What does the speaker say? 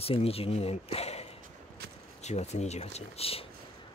2022年10月28日。